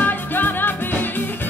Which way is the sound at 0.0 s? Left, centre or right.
Left.